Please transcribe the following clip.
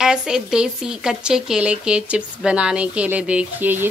ऐसे देसी कच्चे केले के चिप्स बनाने के लिए देखिए ये।